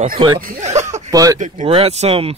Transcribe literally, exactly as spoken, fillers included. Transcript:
Real quick. But we're at some.